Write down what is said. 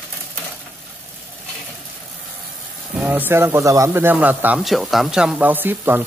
Xe đang có giá bán bên em là 8.800.000, bao ship toàn.